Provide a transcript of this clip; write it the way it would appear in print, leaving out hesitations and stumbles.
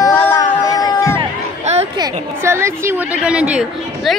Okay, so let's see what they're gonna do. They're